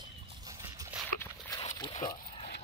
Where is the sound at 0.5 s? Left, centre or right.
Centre.